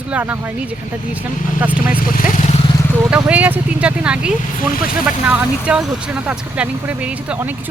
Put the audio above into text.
আনা হয়নি, যেখানটা দিয়েছিলাম কাস্টমাইজ করতে। তো ওটা হয়ে গেছে 3-4 দিন আগেই ফোন করেছিল, বাট না নিতে যাওয়া হচ্ছিল না। তো আজকে প্ল্যানিং করে বেরিয়েছি, তো অনেক কিছু।